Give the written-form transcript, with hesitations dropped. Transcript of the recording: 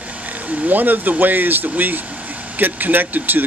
One of the ways that we get connected to the